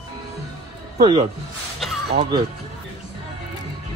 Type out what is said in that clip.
Pretty good. All good.